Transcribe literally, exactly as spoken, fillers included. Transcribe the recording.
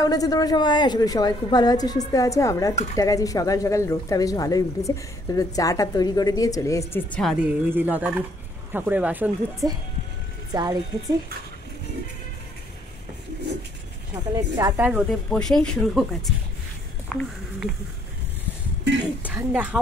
কেমন আছো তোমরা সবাই? আশা করি সবাই খুব ভালো আছে, সুস্থ আছে। আমরা ঠিকঠাক আছি। সকাল সকাল রোদটা বেশ ভালোই উঠেছে, তো চাটা তৈরি করে দিয়ে চলে এসেছি ছাদে। ওই যে লতাদি ঠাকুরের বাসন ধুচ্ছে, চা রেখেছি। সকালের চাটা রোদে বসেই শুরু হোক আজকে। ঠান্ডা হাওয়া।